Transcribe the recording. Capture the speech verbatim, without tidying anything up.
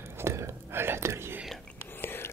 De l'atelier.